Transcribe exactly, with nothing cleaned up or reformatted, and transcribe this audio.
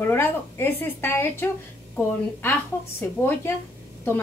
Colorado. Ese está hecho con ajo, cebolla, tomate.